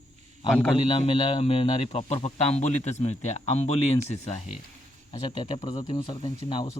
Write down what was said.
आंबोलीला मिळणारी प्रॉपर फक्त आंबोलीतच मिळते, आंबोलिएन्सिस आहे. अशा त्या त्या प्रजातीनुसार त्यांची नावं.